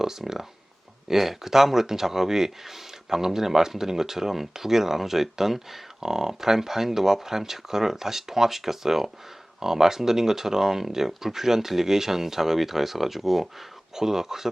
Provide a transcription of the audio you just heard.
넣었습니다. 예, 그 다음으로 했던 작업이 방금 전에 말씀드린 것처럼 두 개로 나눠져 있던 prime find와 prime checker를 다시 통합시켰어요. 말씀드린 것처럼 이제 불필요한 delegation 작업이 들어가 있어가지고 코드가.